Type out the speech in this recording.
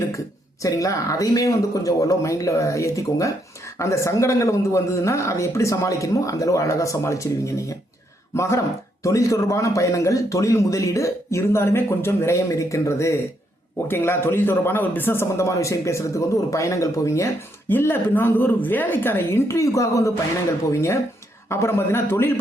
இருக்குது. சரிங்களா? அதையுமே வந்து கொஞ்சம் ஓரளவு மைண்டில் ஏற்றிக்கோங்க. அந்த சங்கடங்கள் வந்து வந்ததுன்னா அதை எப்படி சமாளிக்கணுமோ அந்த அளவு அழகாக சமாளிச்சிருவீங்க நீங்கள். மகரம், தொழில் தொடர்பான பயணங்கள், தொழில் முதலீடு இருந்தாலுமே கொஞ்சம் விரயம் இருக்கின்றது. ஓகேங்களா? தொழில் தொடர்பான ஒரு பிஸ்னஸ் சம்பந்தமான விஷயம் பேசுறதுக்கு வந்து ஒரு பயணங்கள் போவீங்க. இல்லை அப்படின்னா வந்து ஒரு வேலைக்கான இன்டர்வியூக்காக வந்து பயணங்கள் போவீங்க. அப்புறம் பார்த்தீங்கன்னா தொழில்.